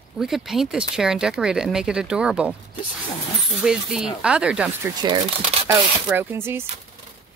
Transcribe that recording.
We could paint this chair and decorate it and make it adorable. With the other dumpster chairs. Oh, Brokensies.